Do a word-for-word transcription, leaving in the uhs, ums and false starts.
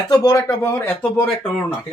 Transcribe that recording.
এত বড় একটা বহর, এত বড় একটা ওড়না।